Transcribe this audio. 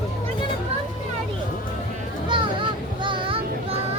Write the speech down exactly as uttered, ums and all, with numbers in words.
They're gonna bump Daddy. Bump, bump, bump.